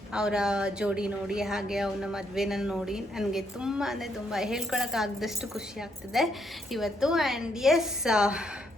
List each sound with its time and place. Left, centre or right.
0.1 s speech: centre